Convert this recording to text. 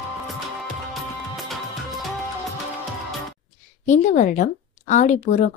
இந்த வருடம் ஆடிப்பூரம்.